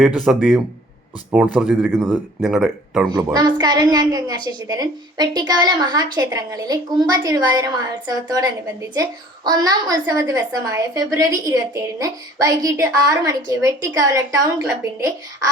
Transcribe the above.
Plate സദ്യയും sponsor ചെയ്തിരിക്കുന്നത് ഞങ്ങളുടെ ടൗൺ ക്ലബ്ബാണ്. നമസ്കാരം, ഞാൻ ഗംഗാ ശശിധരൻ. വെട്ടിക്കവല മഹാക്ഷേത്രങ്ങളിലെ കുംഭ തിരുവാതിര മഹോത്സവത്തോടനുബന്ധിച്ച് ഒന്നാം ഉത്സവ ദിവസമായ ഫെബ്രുവരി 27-ന് വൈകിട്ട് 6 മണിക്ക് വെട്ടിക്കവല ടൗൺ ക്ലബിന്റെ